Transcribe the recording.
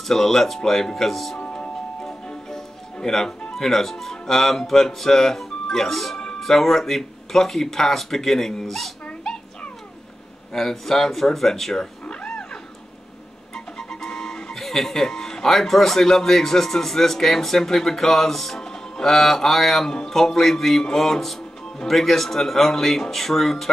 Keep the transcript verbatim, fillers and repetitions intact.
Still a Let's Play because, you know, who knows. Um, but, uh, yes. So we're at the Plucky Pass beginnings. And it's time for adventure. I personally love the existence of this game simply because uh, I am probably the world's biggest and only true